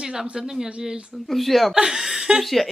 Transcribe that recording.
Sige samme sætning, jeg siger hele tiden. Du siger.